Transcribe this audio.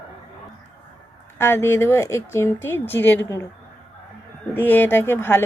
আর দিয়ে দেবো এক চিমটি জিরের গুঁড়ো। দিয়ে এটাকে ভালো।